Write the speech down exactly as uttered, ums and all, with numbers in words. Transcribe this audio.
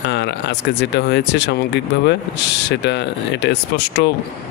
আর আজকে যেটা হয়েছে সামগ্রিকভাবে সেটা এটা স্পষ্ট।